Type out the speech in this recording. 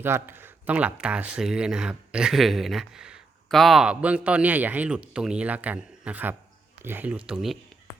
ก็ต้องหลับตาซื้อนะครับ เออนะ ก็เบื้องต้นเนี่ยอย่าให้หลุดตรงนี้แล้วกันนะครับ อย่าให้หลุดตรงนี้